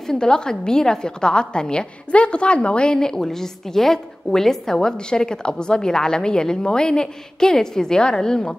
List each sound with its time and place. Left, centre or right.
0.0 s a woman's voice: left
3.0 s a woman's voice: centre